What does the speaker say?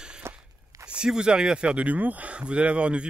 Si vous arrivez à faire de l'humour, vous allez avoir une vie.